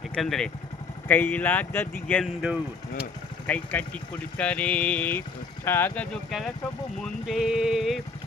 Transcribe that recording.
ಯಾಕಂದರೆ ಕೈಲಾಗದು ಎಂದು ಕೈ ಕಟ್ಟಿ ಕುಳಿತರೆ ಸಾಗದು ಕೆಲಸವು ಮುಂದೆ.